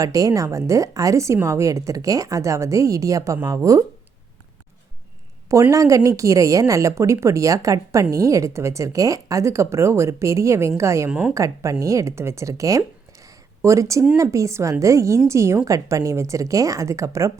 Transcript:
நான் வந்து அரிசி மாவு எடுத்திருக்கேன், அதாவது இடியாப்ப மாவு. பொன்னாங்கண்ணி கீரையை நல்ல பொடி பொடியாக கட் பண்ணி எடுத்து வச்சுருக்கேன். அதுக்கப்புறம் ஒரு பெரிய வெங்காயமும் கட் பண்ணி எடுத்து வச்சுருக்கேன். ஒரு சின்ன பீஸ் வந்து இஞ்சியும் கட் பண்ணி வச்சுருக்கேன். அதுக்கப்புறம்